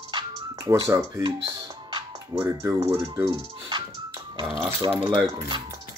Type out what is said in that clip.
What's up, peeps? What it do, what it do? Assalamu alaikum.